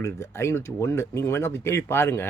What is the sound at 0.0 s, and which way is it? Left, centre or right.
Speech, left.